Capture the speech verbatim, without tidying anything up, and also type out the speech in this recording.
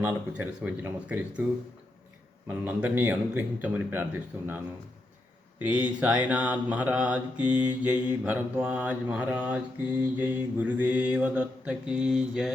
చరణాలకు శిరస్సు వంచి నమస్కరిస్తూ మనల్ని అనుగ్రహించమని ప్రార్థిస్తున్నాను. శ్రీ సాయినాథ్ మహారాజ్ కీ జై, భరద్వాజ్ మహారాజ్ కీ జై, గురుదేవ దత్త కీ జై.